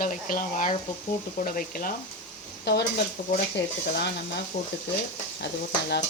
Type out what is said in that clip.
வைக்கலாம், வாழைப்பூ கூட்டு கூட வைக்கலாம், துவரம்பருப்பு கூட சேர்த்துக்கலாம் நம்ம கூட்டுக்கு, அதுவும் நல்லாயிருக்கும்.